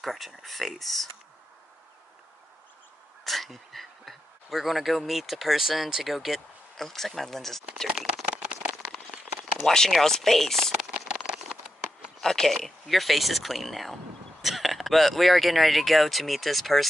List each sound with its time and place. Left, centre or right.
0.0 s speech: centre
3.3 s a man's voice: centre
6.8 s speech: centre
8.4 s a sound: right
9.7 s speech: centre
10.7 s a sound: centre
12.2 s speech: centre